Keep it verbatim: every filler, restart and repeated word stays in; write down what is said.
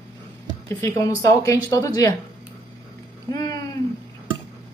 Que ficam no sol quente todo dia. Hum.